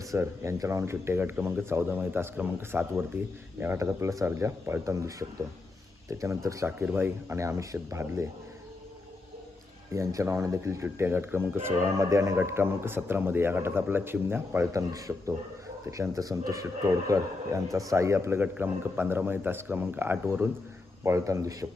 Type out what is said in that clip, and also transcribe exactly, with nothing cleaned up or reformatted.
Sir यांच्या नावाने चिठ्ठी गट क्रमांक चौदामध्ये तास क्रमांक सातवरती. या गटात आपल्याला सर्जा पळताना दिसू शकतो. त्याच्यानंतर शाकीरभाई आणि अमित शेठ भादले यांच्या नावाने देखील चिठ्ठी आहे गट क्रमांक सोळामध्ये आणि गट क्रमांक सतरामध्ये. या गटात आपल्याला चिमण्या पळताना दिसू शकतो. त्याच्यानंतर संतोष शेठ तोडकर यांचा साई आपल्या गट क्रमांक पंधरामध्ये तास क्रमांक आठवरून पळताना दिसू शकतो.